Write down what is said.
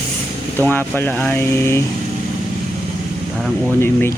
Ito nga pala ay parang 1.5.